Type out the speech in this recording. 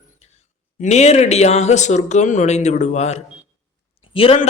நேரடியாக சொர்க்கம் நுழைந்து விடுவார்.